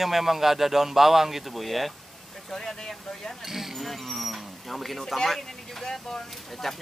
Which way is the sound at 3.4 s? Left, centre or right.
Centre.